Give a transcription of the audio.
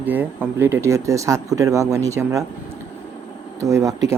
দিয়ে কমপ্লিট। এটি হচ্ছে 7 ফুটের বাঘ বানিয়েছি আমরা। তো এই বাঘটি।